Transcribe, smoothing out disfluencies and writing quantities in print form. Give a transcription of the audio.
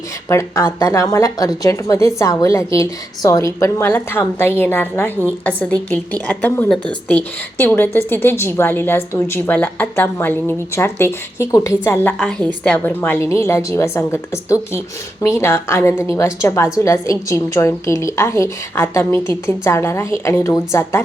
पण आता ना मला अर्जंटमध्ये जावं लागेल, सॉरी पण मला थांबता येणार नाही, असं देखील ती आता म्हणत असते. तेवढ्यातच तिथे जीवा आलेला असतो. जीवाला आता मालिनी विचारते की कुठे चालला आहेस? त्यावर मालिनीला जीवा सांगत असतो की मी ना आनंद निवासच्या बाजूलाच एक जिम जॉईन केली आहे, आता मी तिथेच जाणार आहे आणि रोज जाताना.